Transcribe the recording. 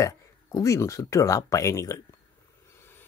குவியும் சுற்றுலா பயணிகள்.